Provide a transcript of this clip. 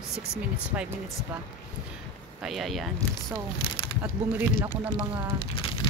6 minutes, 5 minutes pa. Kaya yan. So, at bumili rin ako ng mga